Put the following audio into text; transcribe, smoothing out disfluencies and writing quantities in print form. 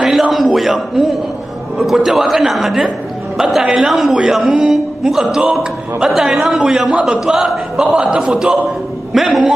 Batangila mbuya mu côté wa Kananga de, batangila mbuya mu Katoka, batangila mbuya mu abattoir, bakuata photo. Meme.